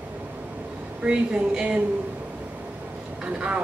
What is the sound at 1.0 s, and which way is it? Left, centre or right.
Speech, centre.